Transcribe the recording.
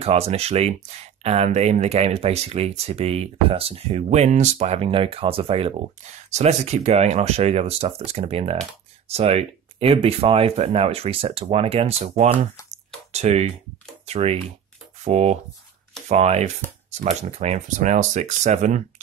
Cards initially, and the aim of the game is basically to be the person who wins by having no cards available. So let's just keep going and I'll show you the other stuff that's going to be in there. So it would be 5, but now it's reset to 1 again. So 1, 2, 3, 4, 5. So imagine them coming in from someone else, 6, 7.